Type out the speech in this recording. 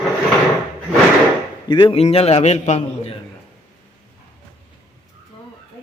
இது இங்கே அவையல் பாங்க.